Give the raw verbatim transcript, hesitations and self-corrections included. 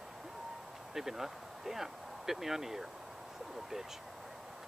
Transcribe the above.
Maybe not. Damn, bit me on the ear. Son of a bitch.